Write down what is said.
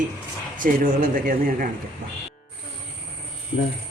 ചേരുവകൾ എന്തൊക്കെയാണെന്ന് ഞാൻ കാണിക്കാം. വാ. ഇതാ.